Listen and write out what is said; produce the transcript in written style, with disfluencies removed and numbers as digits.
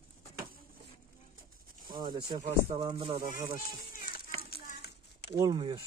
Maalesef hastalandılar arkadaşlar. Olmuyor.